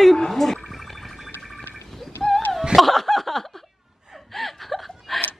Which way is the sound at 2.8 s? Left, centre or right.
Centre.